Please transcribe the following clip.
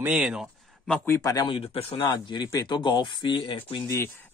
Meno. Ma qui parliamo di due personaggi, ripeto, goffi, e quindi.